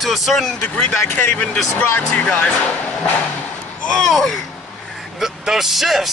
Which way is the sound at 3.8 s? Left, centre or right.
Centre.